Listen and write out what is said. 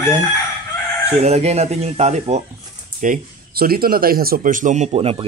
Then, so ilalagay natin yung tali po. Okay? So dito na tayo sa super slow mo po ng pag.